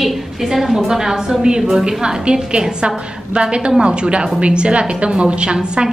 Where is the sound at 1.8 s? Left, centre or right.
Right.